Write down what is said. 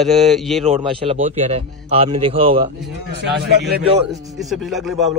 ये रोड माशाल्लाह बहुत प्यारा है, आपने देखा होगा। इससे पिछला क्लिप आप।